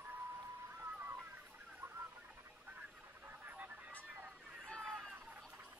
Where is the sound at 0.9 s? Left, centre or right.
Right.